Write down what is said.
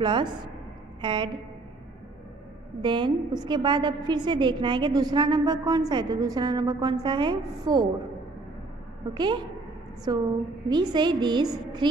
Plus, add. Then उसके बाद अब फिर से देखना है कि दूसरा नंबर कौन सा है, तो दूसरा नंबर कौन सा है? 4। Okay, so we say this 3.